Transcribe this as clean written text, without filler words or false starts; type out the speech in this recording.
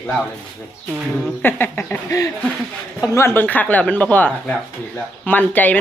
เล่าเลย คำนวณเบิ่งคักแล้วแมันบ่พ่อ คักแล้วถูกแล้ว มั่นใจ.